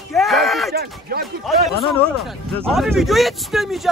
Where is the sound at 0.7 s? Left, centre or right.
Right.